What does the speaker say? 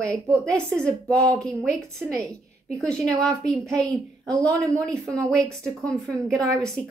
Wig, but this is a bargain wig to me because, you know, I've been paying a lot of money for my wigs to come from Godiva